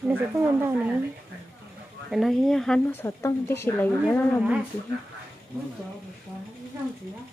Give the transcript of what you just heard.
Nó sẽ tăng đâu nữa. Nó hắn nó sợ tăng cái gì là nó làm mình gì.